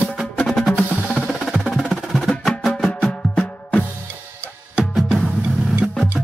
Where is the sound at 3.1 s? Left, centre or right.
Left.